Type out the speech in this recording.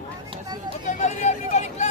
Okay, Maria, everybody clap.